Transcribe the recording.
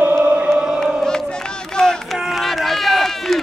Forza ragazzi!